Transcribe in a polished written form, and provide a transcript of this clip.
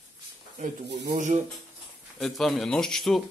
Ето го ножа. Е, това ми е ножчето.